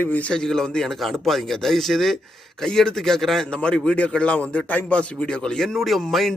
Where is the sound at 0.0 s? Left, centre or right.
Left.